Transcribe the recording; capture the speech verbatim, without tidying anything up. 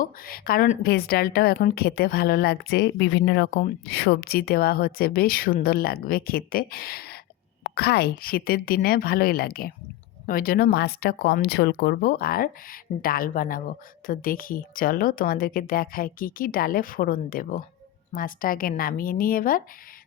কারণ ভেজ ডালটাও এখন খেতে ভালো লাগছে, বিভিন্ন রকম সবজি দেওয়া হচ্ছে, বেশ সুন্দর লাগবে খেতে। খাই শীতের দিনে ভালোই লাগে। ওই জন্য মাছটা কম ঝোল করব আর ডাল বানাবো। তো দেখি চলো তোমাদেরকে দেখায় কি কি ডালে ফোড়ন দেব। মাছটা আগে নামিয়ে নিই এবার।